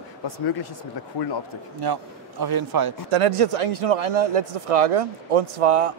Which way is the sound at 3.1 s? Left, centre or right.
Right.